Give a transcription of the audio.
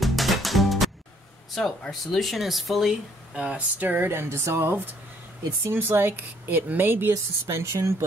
So, our solution is fully stirred and dissolved. It seems like it may be a suspension, but